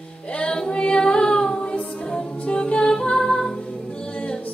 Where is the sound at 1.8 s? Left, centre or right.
Left.